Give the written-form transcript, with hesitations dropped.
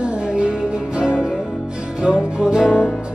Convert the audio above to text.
い影の孤独。